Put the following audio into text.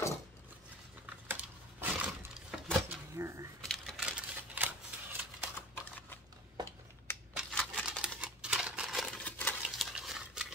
What's in here?